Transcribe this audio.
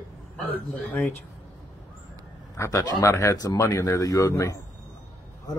No, ain't you? I thought you might have had some money in there that you owed me.